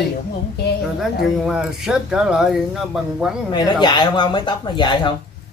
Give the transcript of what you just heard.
Cũng che. Rồi đến chừng mà xếp trở lại thì nó bằng quắn. Này nó dài không ông? Mấy tóc nó dài không?